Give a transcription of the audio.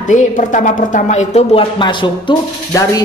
Nanti pertama-pertama itu buat masuk tuh dari